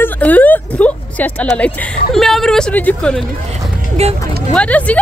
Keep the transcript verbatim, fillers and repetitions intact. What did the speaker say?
ሲያስጠላ ላይ የሚያምር መስሎኝ እኮ ነው። ወደዚህ።